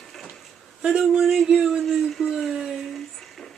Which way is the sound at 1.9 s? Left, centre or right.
Centre.